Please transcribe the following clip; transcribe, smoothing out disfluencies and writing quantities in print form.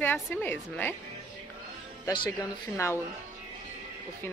É assim mesmo, né? Tá chegando o final.